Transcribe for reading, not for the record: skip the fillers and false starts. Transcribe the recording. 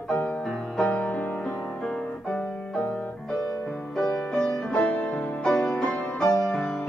(no speech)